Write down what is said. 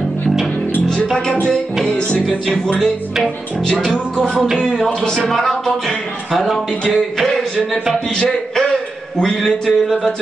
J'ai pas capté ce que tu voulais. J'ai tout confondu entre ces malentendus alambiqués. Je n'ai pas pigé où il était le batteur.